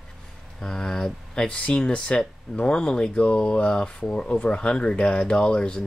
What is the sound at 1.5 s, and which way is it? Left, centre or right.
Speech, left.